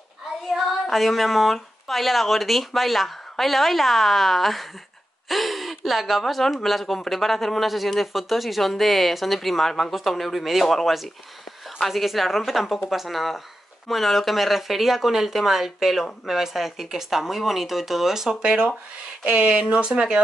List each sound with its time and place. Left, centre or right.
0.5 s speech: centre
18.3 s speech: right
19.2 s speech: right
19.6 s speech: right